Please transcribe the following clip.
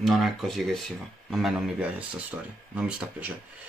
Non è così che si fa. A me non mi piace questa storia, non mi sta piacendo.